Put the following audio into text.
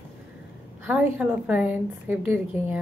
Hi hello friends, எப்படி இருக்கீங்க?